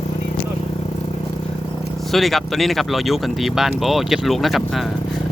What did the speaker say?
สวัสดีครับตอนนี้นะครับเราอยู่กันที่บ้านบ่อเจ็ดลูกนะครับ